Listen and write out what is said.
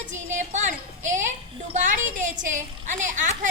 જીને પણ એ ડુબાડી દે છે અને આખરે.